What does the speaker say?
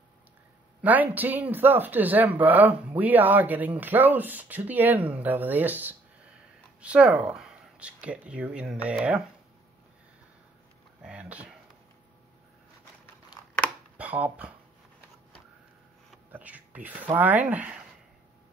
19th of December, we are getting close to the end of this. So, let's get you in there and pop. That should be fine.